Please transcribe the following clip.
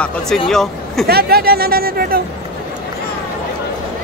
Konsinyo. Da, da, da, da, da, da, da.